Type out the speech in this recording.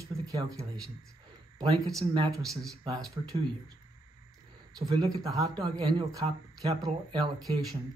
For the calculations, blankets and mattresses last for 2 years. So if we look at the HotDog annual capital allocation,